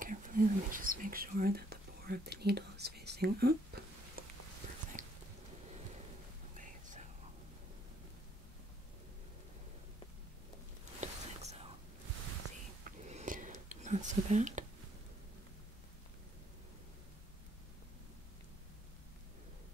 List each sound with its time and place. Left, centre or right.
0.0 s whispering: right
5.0 s a sound: right
6.5 s whispering: right
11.0 s whispering: centre
12.8 s whispering: centre